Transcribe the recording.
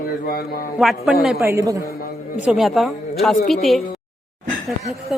वाट पण नाही पाहिली बघा. सो मी आता छास पिते. तर फक्त.